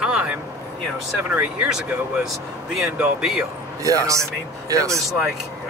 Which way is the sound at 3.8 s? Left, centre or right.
Right.